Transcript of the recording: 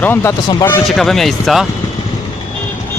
Ronda to są bardzo ciekawe miejsca.